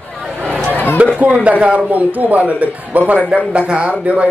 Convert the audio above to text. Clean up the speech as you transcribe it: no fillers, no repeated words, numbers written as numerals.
Dëkkul Dakar, moom Touba la dëkk, ba pare dem Dakar di roy.